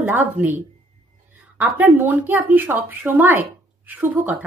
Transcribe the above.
লাভ নেই। আপনার মনকে আপনি সব সময় শুভ কথা।